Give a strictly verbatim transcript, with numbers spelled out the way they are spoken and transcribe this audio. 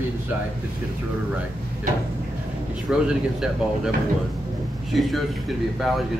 Inside, it's gonna throw to the right. Okay. He's frozen against that ball, number one. Shoots through it, it's gonna be a foul. He's gonna